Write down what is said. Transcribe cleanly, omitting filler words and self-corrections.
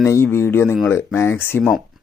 ഈ വീഡിയോ നിങ്ങൾ മാക്സിമം